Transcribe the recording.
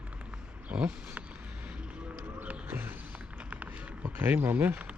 O. Ok, mamy.